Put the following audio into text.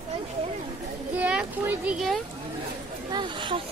দেখ ওইদিকে।